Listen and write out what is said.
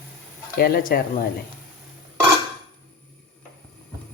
ഇല ചേർന്നതല്ലേ.